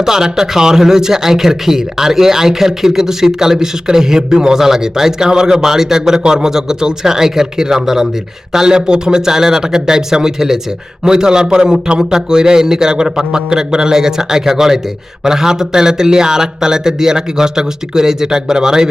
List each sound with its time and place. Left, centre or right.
0.0 s speech: centre